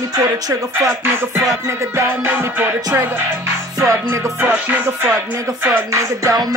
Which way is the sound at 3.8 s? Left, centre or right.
Right.